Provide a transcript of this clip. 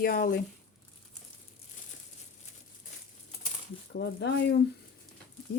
Відкладаю. І